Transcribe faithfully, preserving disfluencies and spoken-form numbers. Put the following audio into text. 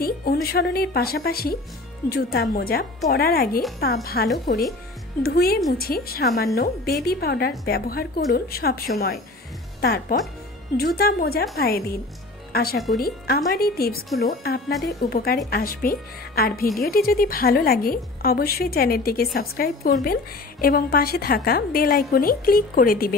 অনুসরণের পাশাপাশি জুতা মোজা পরার আগে পা ভালো করে ধুয়ে মুছে সামান্য বেবি পাউডার ব্যবহার করুন সবসময়। তারপর জুতা মোজা পায়ে দিন। আশা করি আমার এই টিপসগুলো আপনাদের উপকারে আসবে। আর ভিডিওটি যদি ভালো লাগে অবশ্যই চ্যানেলটিকে সাবস্ক্রাইব করবেন এবং পাশে থাকা বেল আইকনে ক্লিক করে দিবেন।